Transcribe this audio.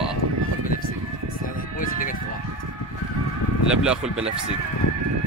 اخو البنفسجي، بس يعني كويس اللي جت في واحد. لبلة اخو البنفسجي.